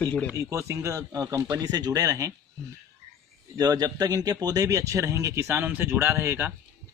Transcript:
इकोसिंक company से जुड़े रहें। जब तक इनके पौधे भी अच्छे रहेंगे, किसान उनसे जुड़ा रहेगा।